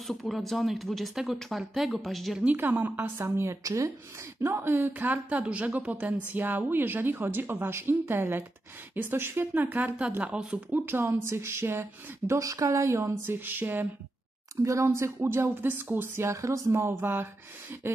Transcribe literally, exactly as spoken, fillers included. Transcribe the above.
Osób urodzonych dwudziestego czwartego października mam Asa Mieczy. No, y, karta dużego potencjału, jeżeli chodzi o wasz intelekt. Jest to świetna karta dla osób uczących się, doszkalających się, biorących udział w dyskusjach, rozmowach.